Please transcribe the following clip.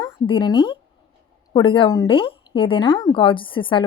దీనిని పొడిగా ఉండి ఏదైనా గాజు సీసాలో.